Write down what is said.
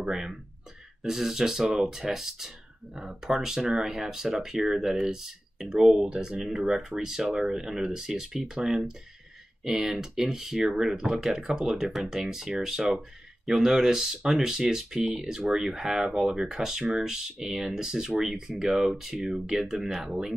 Program. This is just a little test partner center I have set up here that is enrolled as an indirect reseller under the CSP plan. And in here, we're going to look at a couple of different things here. So you'll notice under CSP is where you have all of your customers, and this is where you can go to give them that link.